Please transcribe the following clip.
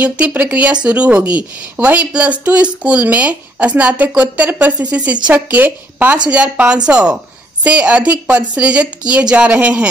नियुक्ति प्रक्रिया शुरू होगी। वहीं +2 स्कूल में स्नातकोत्तर प्रशिक्षित शिक्षक के 5,500 से अधिक पद सृजित किए जा रहे हैं।